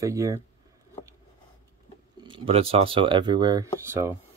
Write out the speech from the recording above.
Figure, but it's also everywhere, so.